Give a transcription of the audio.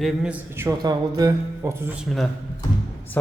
Evimiz iki otaqlıdır, 33 minə.